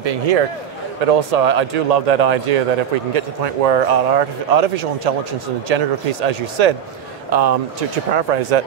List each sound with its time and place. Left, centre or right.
0.0 s a man's voice: right